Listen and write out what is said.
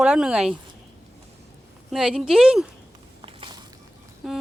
แล้วเหนื่อย เหนื่อยจริงๆ